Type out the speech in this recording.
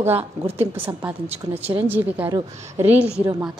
గుర్తింపు సంపాదించుకున్న చిరంజీవి గారు రియల్ హీరో మాత్రమే.